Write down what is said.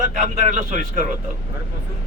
काम करायला सोयीस्कर होतं.